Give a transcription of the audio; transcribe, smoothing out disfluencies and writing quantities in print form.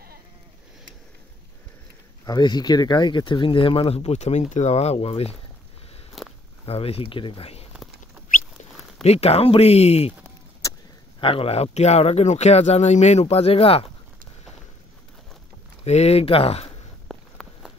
A ver si quiere caer, que este fin de semana supuestamente daba agua. A ver si quiere caer. ¡Venga, hombre! Hago la hostia, ahora que nos queda ya nada y menos para llegar. Venga.